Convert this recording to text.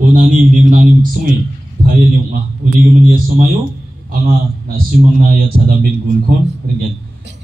On·ani ine angni miksonge tariani ong·a. Uni gimin ia somoio anga na·simangna ia chadambeni gunkon ring·gen.